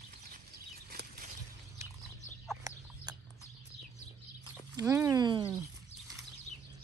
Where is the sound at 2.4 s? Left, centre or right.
Centre.